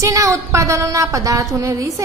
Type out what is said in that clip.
નીચેના ઉત્પાદનોના પદાર્થોને.